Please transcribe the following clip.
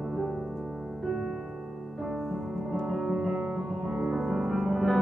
(no speech)